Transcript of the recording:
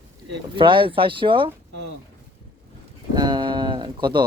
প্রায় 400 কত?